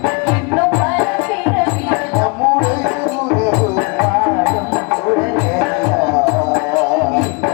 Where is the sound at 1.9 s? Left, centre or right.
Centre.